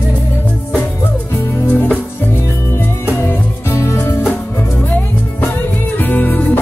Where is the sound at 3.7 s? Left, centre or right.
Left.